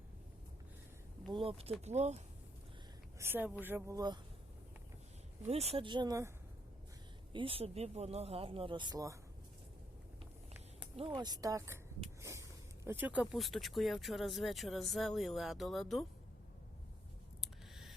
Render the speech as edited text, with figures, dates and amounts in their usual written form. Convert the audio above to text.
Було б тепло, все б вже було висаджено і собі б воно гарно росло. Ну, ось так. Оцю капусточку я вчора з вечора залила до ладу.